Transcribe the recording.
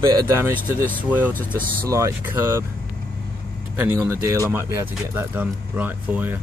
Bit of damage to this wheel, just a slight curb. Depending on the deal, I might be able to get that done right for you.